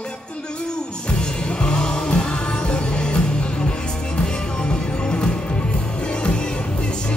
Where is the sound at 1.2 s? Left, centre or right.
Left.